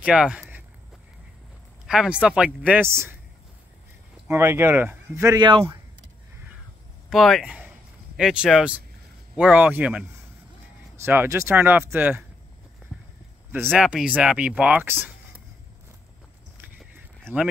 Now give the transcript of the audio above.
Having stuff like this whenever I go to video, but it shows we're all human. So I just turned off the Zappy Zappy box. And let me